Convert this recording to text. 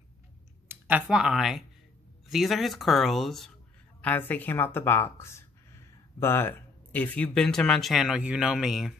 FYI, these are his curls as they came out the box. But if you've been to my channel, you know me.